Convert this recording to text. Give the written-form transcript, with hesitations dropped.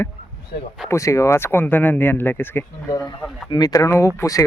पुसेगाव. आज कोणता नंदी आणला, कसं काय? मित्रांनो, पुसेगाव.